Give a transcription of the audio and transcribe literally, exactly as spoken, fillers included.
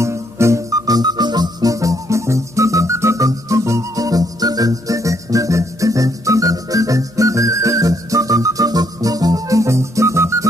(no speech)